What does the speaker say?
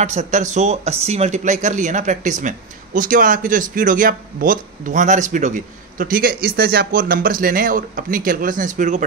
70, 100, 80 multiply कर लिए ना प्रैक्टिस में, उसके बाद आपकी जो स्पीड होगी आप बहुत धुआंधार स्पीड होगी। तो ठीक है, इस तरह से आपको नंबर्स लेने हैं और अपनी कैलकुलेशन स्पीड को।